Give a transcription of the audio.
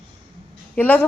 ಎಲ್ಲಾದರೂ.